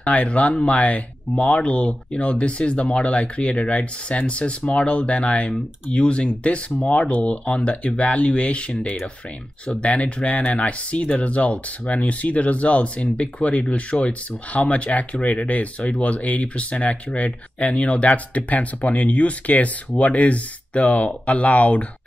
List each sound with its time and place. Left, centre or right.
0.0 s speech: left